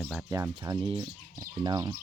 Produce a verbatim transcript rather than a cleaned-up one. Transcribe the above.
บาตรยามเช้านี้พี่น้อง